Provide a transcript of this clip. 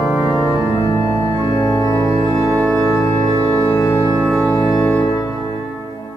(no speech)